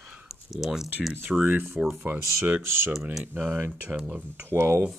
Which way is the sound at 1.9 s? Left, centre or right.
Right.